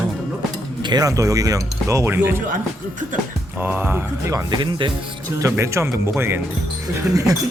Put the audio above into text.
계란도 여기 그냥 넣어버리면 되죠. 요 안 크더라. 아, 이거 안 되겠는데? 저 맥주 한 병 먹어야겠는데.